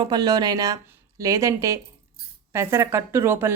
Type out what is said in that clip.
రూపంలోనైనా లేదంటే పెసరకట్టు రూపంలో.